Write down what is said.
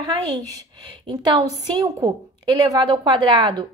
raiz. Então, 5 elevado ao quadrado.